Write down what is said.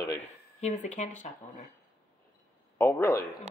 Living? He was a candy shop owner. Oh, really?